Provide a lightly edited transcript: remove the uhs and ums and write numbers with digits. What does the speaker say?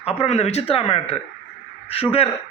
அப்புறம் இந்த Vichitra matter, sugar.